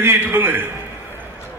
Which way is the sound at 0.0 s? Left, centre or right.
Right.